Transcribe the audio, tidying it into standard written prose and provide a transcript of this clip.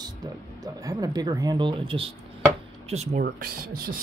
Having a bigger handle, it just works. It's just